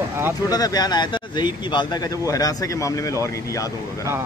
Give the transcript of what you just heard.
एक छोटा सा बयान आया था ज़हीर की वालदा का, जब वो हिरासत के मामले में लाहौर गई थी, याद होगा। हाँ।